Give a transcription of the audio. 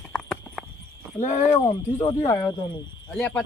એટલે એ ઓમથી ચોથી આવ્યા તમે? અલ્યા.